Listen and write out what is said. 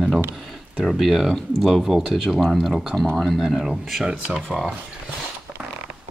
There'll be a low voltage alarm that'll come on, and then it'll shut itself off.